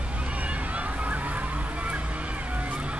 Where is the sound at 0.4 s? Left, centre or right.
Right.